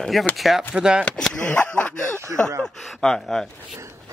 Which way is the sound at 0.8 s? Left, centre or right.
Centre.